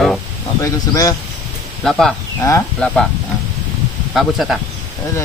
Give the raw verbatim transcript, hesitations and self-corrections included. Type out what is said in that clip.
Mapay customer. Wala pa. Ha? Wala pa. Pabot sa ta.